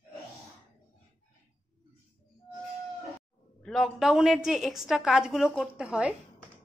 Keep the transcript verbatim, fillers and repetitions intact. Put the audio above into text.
লকডাউনের যে এক্সট্রা কাজগুলো করতে হয়।